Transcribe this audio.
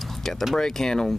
Got the brake handle.